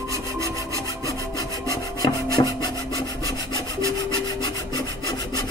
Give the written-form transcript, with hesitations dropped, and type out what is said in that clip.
(no speech)